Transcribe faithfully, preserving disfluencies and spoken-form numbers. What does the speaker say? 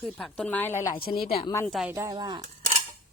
พืชผักต้นไม้หลาย ๆ ชนิดเนี่ยมั่นใจได้ว่า